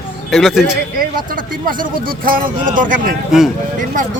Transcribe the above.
এগুলো তিন এই বাচ্চাটা 3 মাসের উপর দুধ খাওয়ানোর কোনো দরকার নেই। 3 মাস।